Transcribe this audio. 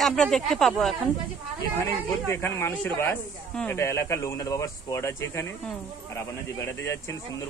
আমরা দেখতে পাবো এখন? এখানে বলতে এখানে মানুষের বাস, এটা এলাকা লোকনাথ বাবার স্পট আছে এখানে। আর আপনারা যে বেড়াতে যাচ্ছেন সুন্দর।